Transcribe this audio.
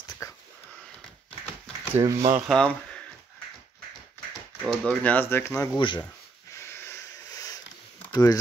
Tym macham to do gniazdek na górze. Tu jest.